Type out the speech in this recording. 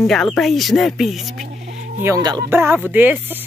Galo pra isso, né, príncipe? E é um galo bravo desses.